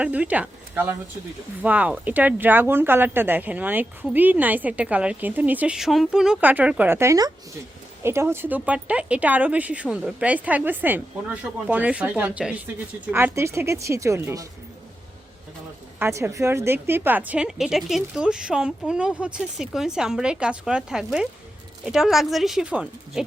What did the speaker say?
দুইটা কালার হচ্ছে দুইটা। ওয়াও, এটা ড্রাগন কালারটা দেখেন, মানে খুবই নাইস একটা কালার কিন্তু, নিচে সম্পূর্ণ কাটার করা, তাই না? জি। এটা হচ্ছে দোপাট্টা, এটা আরো বেশি সুন্দর। প্রাইস থাকবে সেম 1550। 1550। 38 থেকে 46। 38 থেকে 46। আচ্ছা ভিউয়ার্স, দেখতেই পাচ্ছেন এটা কিন্তু সম্পূর্ণ হচ্ছে সিকোয়েন্স এমব্রয়ডারি কাজ করা থাকবে। এটাও লাক্সারি শিফন।